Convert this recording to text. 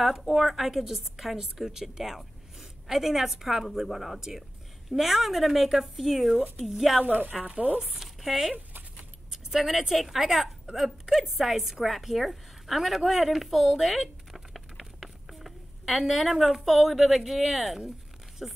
Up, or I could just kind of scooch it down. I think that's probably what I'll do. Now I'm going to make a few yellow apples, okay? So I'm going to take, I got a good size scrap here. I'm going to go ahead and fold it, and then I'm going to fold it again, just